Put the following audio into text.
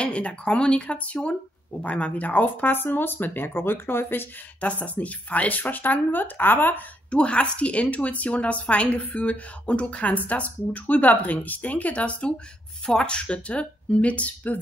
In der Kommunikation, wobei man wieder aufpassen muss mit Merkur rückläufig, dass das nicht falsch verstanden wird, aber du hast die Intuition, das Feingefühl und du kannst das gut rüberbringen. Ich denke, dass du Fortschritte mit